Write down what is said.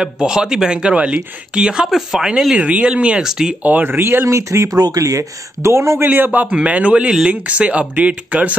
बहुत ही भयंकर वाली कि यहाँ पे finally Realme XT और Realme 3 Pro के लिए दोनों के लिए अब आप मैनुअली लिंक से अपडेट कर सकते।